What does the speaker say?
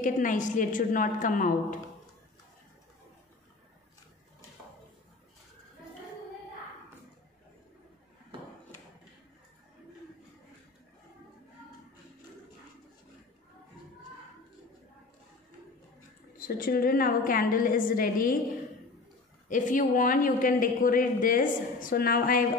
It nicely, it should not come out. So children, our candle is ready. If you want, you can decorate this. So now I